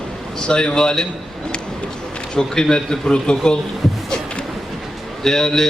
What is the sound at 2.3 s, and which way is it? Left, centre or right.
Speech, centre.